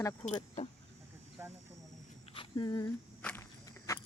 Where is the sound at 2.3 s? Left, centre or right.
Centre.